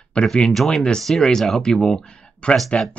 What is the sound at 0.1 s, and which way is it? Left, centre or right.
Speech, centre.